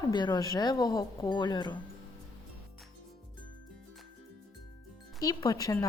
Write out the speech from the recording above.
Рожевого кольору. І починаємо.